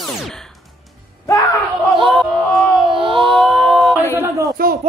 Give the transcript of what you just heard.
Ah! Oh! So,